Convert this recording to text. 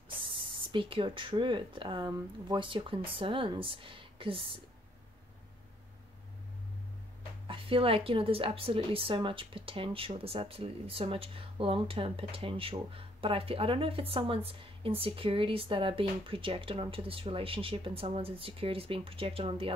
Speak your truth, voice your concerns, because I feel like, you know, there's absolutely so much potential. There's absolutely so much long-term potential. But I don't know if it's someone's insecurities that are being projected onto this relationship and someone's insecurities being projected on the